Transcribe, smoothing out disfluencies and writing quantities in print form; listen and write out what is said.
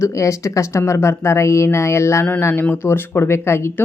ಎಷ್ಟು ಕಸ್ಟಮರ್ ಬರ್ತಾರೆ ಏನು ಎಲ್ಲನೂ ನಾನು ನಿಮಗೆ ತೋರಿಸ್ಕೊಡ್ಬೇಕಾಗಿತ್ತು.